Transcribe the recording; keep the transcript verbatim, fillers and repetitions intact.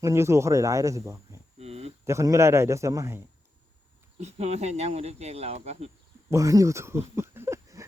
เงิน YouTube เขาได้หลายเด้อสิบอกให้ อืม แต่คันมีรายได้เดี๋ยวสิเอามาให้ ยังไม่ได้เปียกเราก็ บ่แม่น YouTube.